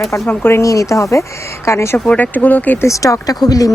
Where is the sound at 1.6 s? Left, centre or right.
Left.